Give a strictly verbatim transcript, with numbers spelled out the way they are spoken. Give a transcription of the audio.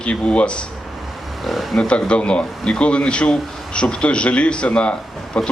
Який був у вас не так давно, ніколи не чув, щоб хтось жалівся на патрульну.